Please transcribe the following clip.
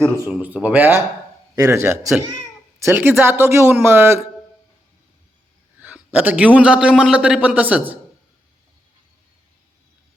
ते रुसून बसतो. बाब्या, ए राजा, चल चल की जातो घेऊन. मग आता घेऊन जातोय म्हणलं तरी पण तसंच.